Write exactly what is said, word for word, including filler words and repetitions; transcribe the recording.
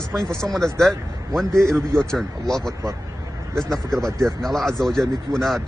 Praying for someone that's dead, one day it'll be your turn. Allahu Akbar. Let's not forget about death. May Allah Azza wa Jalla make you and I.